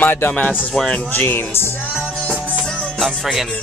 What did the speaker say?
My dumbass is wearing jeans. I'm friggin'